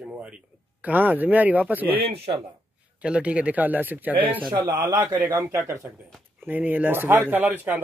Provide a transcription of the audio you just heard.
कहाँ जिम्मेवारी वापस हुआ इंशाल्लाह। चलो ठीक है, दिखा इलास्टिक चादर। इंशाल्लाह अल्लाह करेगा, हम क्या कर सकते हैं। नहीं, इलास्टिक हर कलर इसका।